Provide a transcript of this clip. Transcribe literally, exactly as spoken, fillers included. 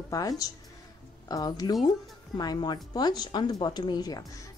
Podge, uh, glue my Mod Podge on the bottom area.